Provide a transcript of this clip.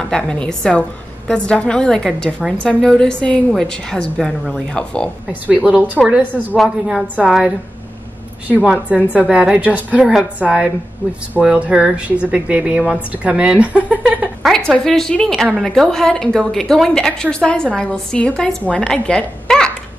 That many. So that's definitely like a difference I'm noticing, which has been really helpful. My sweet little tortoise is walking outside. She wants in so bad. I just put her outside. We've spoiled her. She's a big baby and wants to come in. All right, so I finished eating and I'm gonna go ahead and go get going to exercise, and I will see you guys when I get back.